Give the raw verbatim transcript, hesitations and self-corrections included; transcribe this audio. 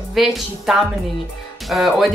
Veći, tamni.